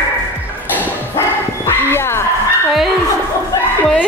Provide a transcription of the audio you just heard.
Yeah. What is